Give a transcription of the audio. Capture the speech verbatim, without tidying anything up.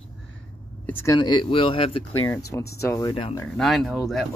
It's gonna, it will have the clearance once it's all the way down there. And I know that.